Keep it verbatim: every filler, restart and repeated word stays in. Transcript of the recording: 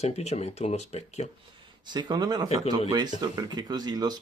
Semplicemente uno specchio. Secondo me hanno fatto Eccolo lì. Questo perché così lo